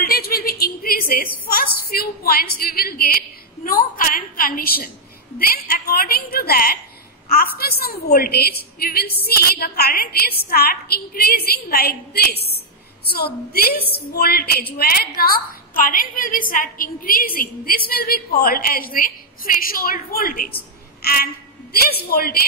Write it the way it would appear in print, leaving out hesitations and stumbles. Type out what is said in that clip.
Voltage will be increases, first few points you will get no current condition. Then according to that, after some voltage, you will see the current is start increasing like this. So this voltage where the current will be start increasing, this will be called as the threshold voltage, and this voltage